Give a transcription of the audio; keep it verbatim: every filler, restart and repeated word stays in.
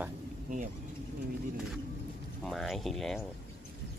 เงียบไม่มีดิ้นเลย หมายอีกแล้ว